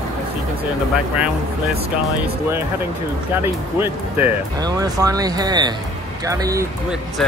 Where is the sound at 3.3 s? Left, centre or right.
Centre.